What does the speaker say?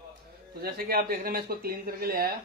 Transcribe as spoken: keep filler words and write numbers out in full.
तो जैसे कि आप देख रहे हैं मैं इसको क्लीन करके ले आया।